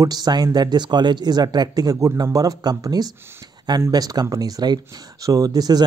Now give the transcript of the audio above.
Sign that this college is attracting a good number of companies and best companies, right? So this is